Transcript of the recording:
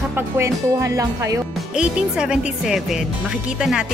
Kapagkwentuhan lang kayo. 1877, makikita natin.